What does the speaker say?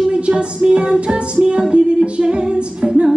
Just me and trust me, I'll give it a chance. Now.